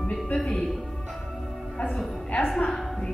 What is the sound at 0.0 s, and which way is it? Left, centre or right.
Music, centre.